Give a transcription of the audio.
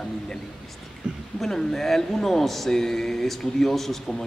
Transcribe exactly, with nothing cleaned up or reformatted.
Familia lingüística. Bueno, algunos eh, estudiosos como